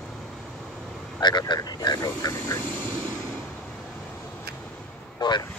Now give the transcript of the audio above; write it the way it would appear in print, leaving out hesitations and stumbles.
I go 17, I go 73. Go ahead.